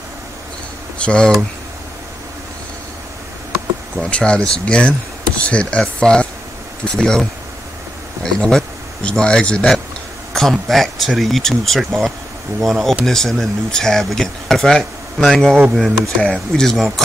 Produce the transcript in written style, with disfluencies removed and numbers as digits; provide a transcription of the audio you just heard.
So, gonna try this again. Just hit F5 video. You know what? I'm just gonna exit that. Come back to the YouTube search bar. We're gonna open this in a new tab again. Matter of fact, I ain't gonna open a new tab. We just gonna